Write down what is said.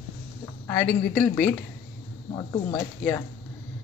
Adding little bit, not too much. Yeah.